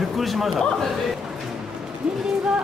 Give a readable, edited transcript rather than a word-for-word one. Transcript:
びっくりしました。年齢は？